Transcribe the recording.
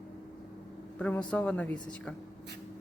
Примусова навісочка.